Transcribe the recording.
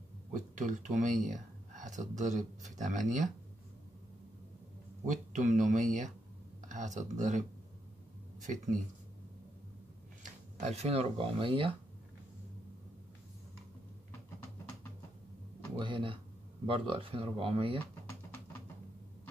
وال300 هتتضرب في 8، وال800 هتتضرب في 2، 2400، وهنا برضو 2400.